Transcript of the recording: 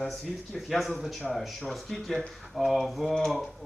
Свідків я зазначаю, що оскільки в